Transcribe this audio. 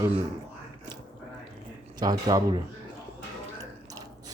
Cah-cah.